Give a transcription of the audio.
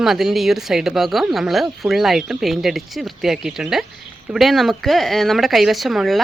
മതിലിന്റെ ഈ ഒരു സൈഡ് ഭാഗം നമ്മൾ ഫുള്ളായിട്ടും പെയിന്റ് അടിച്ച് വൃത്തിയാക്കിയിട്ടുണ്ട്. ഇവിടെ നമുക്ക് നമ്മുടെ കൈവശമുള്ള